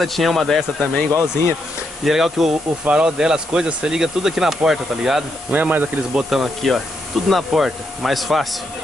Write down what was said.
Tinha uma dessa também, igualzinha. E é legal que o farol dela, as coisas, você liga tudo aqui na porta, tá ligado? Não é mais aqueles botão aqui, ó. Tudo na porta, mais fácil.